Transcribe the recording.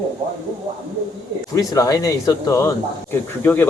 그리스 라인에 있었던 그 규격에.